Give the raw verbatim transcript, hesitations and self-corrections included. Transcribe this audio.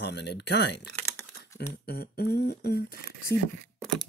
Hominid kind. Mm-mm-mm-mm. See,